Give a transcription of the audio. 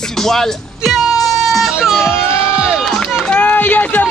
Igual. ¡Tiempo! ¡Ey, ese!